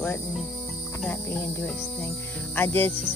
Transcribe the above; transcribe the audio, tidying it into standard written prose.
Letting that be and do its thing. I did.